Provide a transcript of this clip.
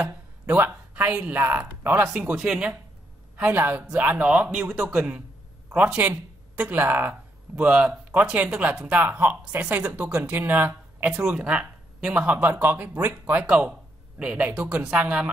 đúng không ạ? Hay là đó là single chain nhé. Hay là dự án đó build cái token cross chain, tức là vừa cross chain tức là chúng ta họ sẽ xây dựng token trên Ethereum chẳng hạn, nhưng mà họ vẫn có cái bridge, có cái cầu để đẩy token sang mạng.